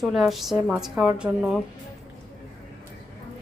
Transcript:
চলে আসছে মাছ খাওয়ার জন্য।